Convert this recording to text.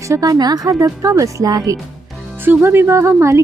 प्रेक्षकांना हा धक्का बसला आहे. शुभविवाह.